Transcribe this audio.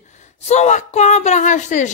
Sou a cobra rastejante.